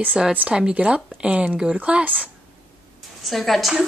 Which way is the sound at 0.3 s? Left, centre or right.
Right.